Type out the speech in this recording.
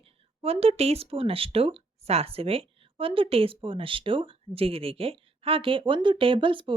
1 tea ಸ್ಪೂನಷ್ಟು ಸಾಸಿವೆ, 1 tea ಸ್ಪೂನಷ್ಟು ಜೀರಿಗೆ, ಹಾಗೆ 1 ಟೇಬಲ್ ಸ್ಪೂನ್.